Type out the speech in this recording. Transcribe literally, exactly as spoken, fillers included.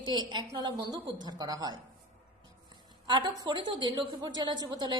এক নলা বন্দুক উদ্ধার করা হয়। আটক ফরিদ উদ্দিন লক্ষ্মীপুর জেলা যুবদলের।